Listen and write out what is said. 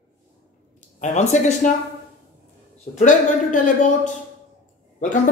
I am Vamsi Krishna. So today I am going to tell about, welcome to